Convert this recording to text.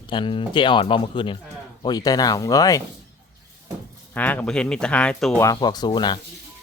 อันเจ๊อ่อนบ่เมื่อคืนนี่ โอ้ย อีไตหนาวมึงเอ้ย หาก็บ่เห็น มีแต่หายตัวพวกสูนะ